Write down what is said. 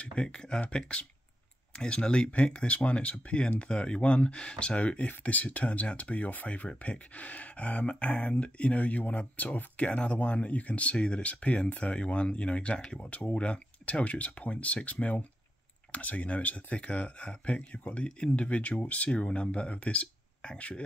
Picks. It's an elite pick, this one. It's a PN31. So if this turns out to be your favourite pick, and you know you want to sort of get another one, you can see that it's a PN31. You know exactly what to order. It tells you it's a 0.6 mil, so you know it's a thicker pick. You've got the individual serial number of this actually.